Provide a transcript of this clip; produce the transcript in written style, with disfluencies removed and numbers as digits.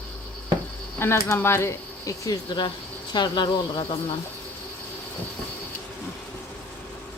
En azından bari 200 lira karları olur adamların.